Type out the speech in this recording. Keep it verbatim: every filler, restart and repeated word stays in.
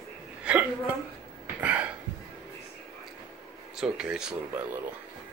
It's okay, it's little by little.